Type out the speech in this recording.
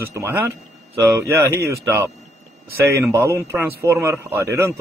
To my hand. So yeah, he used a sane balloon transformer. I didn't.